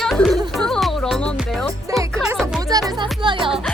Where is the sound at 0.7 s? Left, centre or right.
Centre.